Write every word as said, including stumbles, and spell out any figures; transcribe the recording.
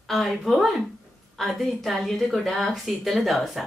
ආයුබෝවන්. අද ඉතාලියට ගොඩාක් සීතල දවසක්.